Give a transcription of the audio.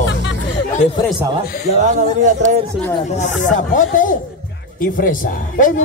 De fresa, ¿va? La van a venir a traer, señora. Zapote y fresa.